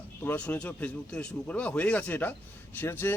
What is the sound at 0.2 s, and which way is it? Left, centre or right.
Speech, left.